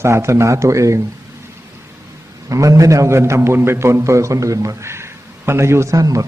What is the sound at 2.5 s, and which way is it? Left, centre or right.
A man's voice, right.